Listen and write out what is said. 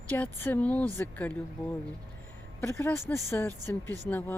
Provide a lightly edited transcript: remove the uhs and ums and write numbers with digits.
Життя — це музика любові, прекрасне серцем пізнавати.